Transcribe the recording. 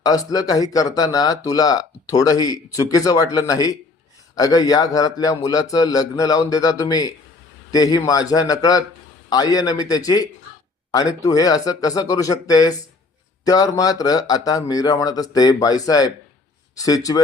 असलं काही करताना तुला थोडंही चुकीचं वाटलं नाही? अगं, या घरातल्या मुलाचं लग्न लावून देता तुम्ही, तेही माझ्या नकळत. आई आहे ना मी त्याची, आणि तू हे असं कसं करू शकतेस? त्यावर मात्र आता मीरा म्हणत असते, बाईसाहेब, सिच्युएशन.